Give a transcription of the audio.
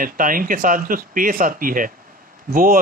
Time के साथ जो स्पेस आती है वो।